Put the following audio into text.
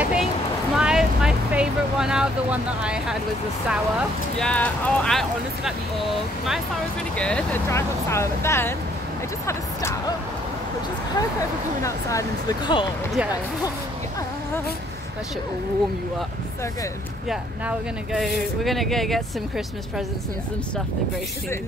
I think my favourite one out of the one that I had was the sour. Yeah, oh, I honestly like them all. My sour is really good, the dry hop sour, but then I just had a stout, which is perfect for coming outside into the cold. Yeah. Like, warming me up. That shit will warm you up. So good. Yeah, now we're gonna go get some Christmas presents and some stuff that Grace needs.